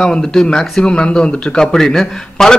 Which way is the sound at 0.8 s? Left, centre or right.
Left.